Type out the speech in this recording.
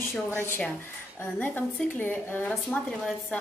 Врача. На этом цикле рассматривается